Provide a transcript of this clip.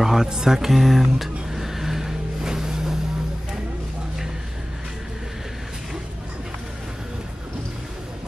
A hot second.